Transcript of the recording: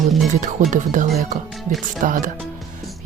Не відходив далеко від стада.